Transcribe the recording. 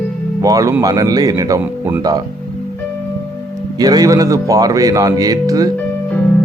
வாழும் மனநிலை என்னிடம் உண்டா? இறைவனது பார்வையை நான் ஏற்று.